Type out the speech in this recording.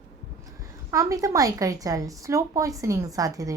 അമിതമായി കഴിച്ചാൽ slow poisoning സാധ്യത.